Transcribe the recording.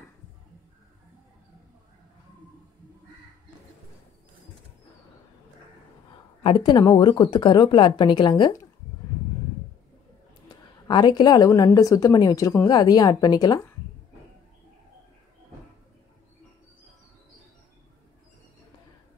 அடுத்து நம்ம ஒரு கொத்து கருவேப்பிலை ஆட் பண்ணிக்கலாங்க. அரை கிலோ அளவு நண்டு சுத்தம் பண்ணி வச்சுருக்கோங்க, அதையும் ஆட் பண்ணிக்கலாம்.